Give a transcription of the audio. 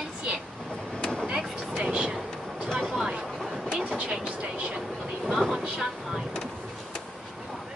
线。 Next station, Tai Wai. Interchange station for the Ma On Shan Line.